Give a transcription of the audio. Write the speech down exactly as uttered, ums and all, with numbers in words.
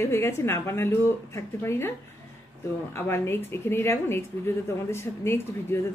হয়ে গেছে, না বানালেও থাকতে পারি না। তো আবার নেক্সট এখানেই রাখবো, নেক্সট ভিডিওতে তোমাদের সাথে নেক্সট ভিডিওতে।